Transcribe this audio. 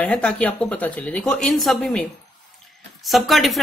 हैं ताकि आपको पता चले। देखो इन सभी में सबका डिफरेंस।